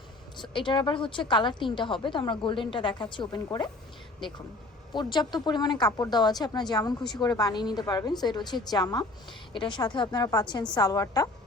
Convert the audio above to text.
So এটার আবার হচ্ছে কালার তিনটা হবে, তো আমরা গোল্ডেনটা দেখাচ্ছি ওপেন করে। দেখুন, পর্যাপ্ত পরিমাণে কাপড় দেওয়া আছে, আপনারা যেমন খুশি করে বানিয়ে নিতে পারবেন। সো এটা হচ্ছে জামা, এটার সাথে আপনারা পাচ্ছেন সালোয়ারটা।